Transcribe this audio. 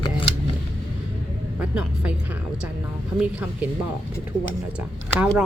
แดง วัดหนองไฟขาวจันน้องเขามีคำเขียนบอกทุกทวนนะจ๊ะ900